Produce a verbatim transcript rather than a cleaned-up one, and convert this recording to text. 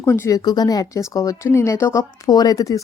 కొంచెం ఎక్కువగానే యాడ్ చేసుకోవచ్చు. నేనైతే ఒక ఫోర్ అయితే తీసుకు.